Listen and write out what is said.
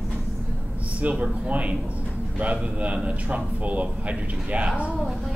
Silver coins rather than a trunk full of hydrogen gas. Oh, I thought.